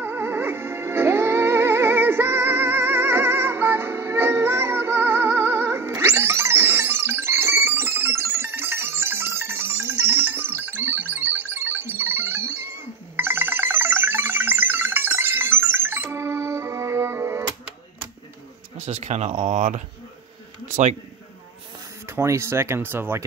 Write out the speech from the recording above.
This is kind of odd. It's like 20 seconds of like